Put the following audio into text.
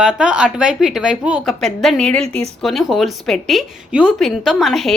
తర్వాత అటువైపు ఇటువైపు ఒక పెద్ద నీడిల్ తీసుకొని హోల్స్ పెట్టి యూ పిన్తో మన హెయిర్.